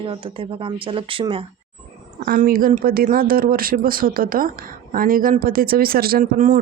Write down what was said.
होतं ते बघा आमच्या लक्ष्म्या. आम्ही गणपतीना दरवर्षी बसवत होतो आणि गणपतीचं विसर्जन पण मोठं.